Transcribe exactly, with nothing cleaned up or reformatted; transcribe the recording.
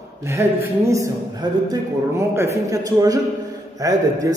لهاد ال finition، لهذا الديكور، الموقع فين كتواجد، عدد ديال.